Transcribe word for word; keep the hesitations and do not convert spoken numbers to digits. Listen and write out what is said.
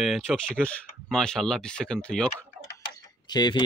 Çok şükür maşallah bir sıkıntı yok. Keyfi.